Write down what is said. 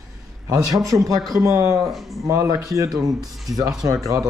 Also ich habe schon ein paar Krümmer mal lackiert und diese 800 Grad.